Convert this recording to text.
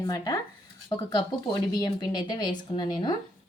అనమాట. ఒక కప్పు పొడి బియ్యం పిండి అయితే వేసుకున్నాను నేను.